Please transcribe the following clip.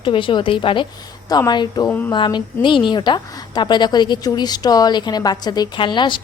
একটু বেশি হতেই পারে, তো আমার একটু আমি নিইনি ওটা। তারপরে দেখো এদিকে চুড়ি স্টল, এখানে বাচ্চাদের খেলনার।